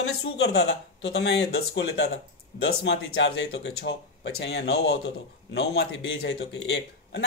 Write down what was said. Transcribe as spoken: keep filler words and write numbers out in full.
તમે શું કરતા હતા? તો તમે અહીંયા દસકો લેતા હતા. દસમાંથી ચાર જાય તો કે છ, પછી અહીંયા નવ આવતો હતો, નવમાંથી બે જાય તો કે એક. અને